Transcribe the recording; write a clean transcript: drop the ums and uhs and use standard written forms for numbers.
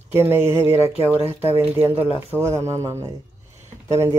Que me dice, viera que ahora está vendiendo la soda, mamá, me dice. Está vendiendo.